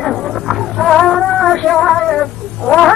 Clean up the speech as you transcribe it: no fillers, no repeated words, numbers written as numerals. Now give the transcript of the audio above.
أنا شايف.